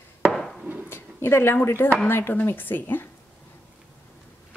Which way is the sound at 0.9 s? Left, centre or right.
Left.